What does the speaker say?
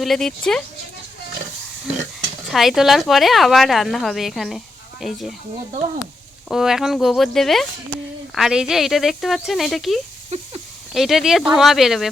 তুলে দিচ্ছে। ছাই তোলার পরে আবার রান্না হবে এখানে। এই যে ও এখন গোবর দেবে। আর এই যে এইটা দেখতে পাচ্ছেন, এটা কি? এইটা দিয়ে ধোঁয়া বেরোবে।